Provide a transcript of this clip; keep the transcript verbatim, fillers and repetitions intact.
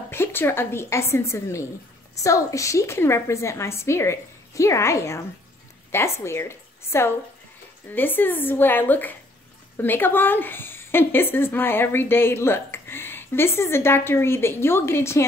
A picture of the essence of me. So she can represent my spirit. Here I am. That's weird. So this is what I look with makeup on, and this is my everyday look. This is a Doctor Reed that you'll get a chance.